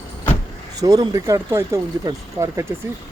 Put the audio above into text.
Showroom రికార్డ్తో అయితే ఉంది friends కార్కి వచ్చేసి.